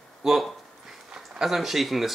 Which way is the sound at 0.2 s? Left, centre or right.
Centre.